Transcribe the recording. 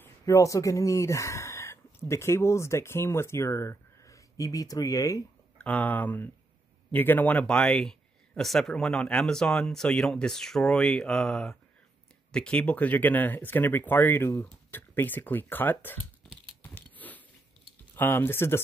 You're also gonna need the cables that came with your EB3A. You're gonna want to buy a separate one on Amazon so you don't destroy the cable, because it's gonna require you to basically cut. This is the